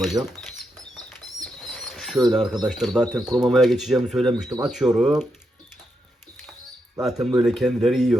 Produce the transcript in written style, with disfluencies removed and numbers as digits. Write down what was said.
Alacağım. Şöyle arkadaşlar, zaten kuru mamaya geçeceğimi söylemiştim. Açıyorum. Zaten böyle kendileri yiyor.